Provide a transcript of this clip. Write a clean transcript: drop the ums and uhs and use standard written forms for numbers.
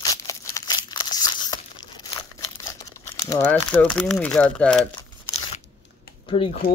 The last opening, we got that pretty cool.